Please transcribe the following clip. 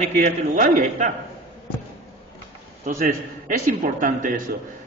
Que ir a este lugar y ahí está. Entonces, es importante eso.